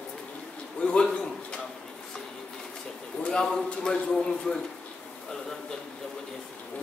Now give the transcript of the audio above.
O wi holɗum? O wi Amadou ruttima e joomum jooni.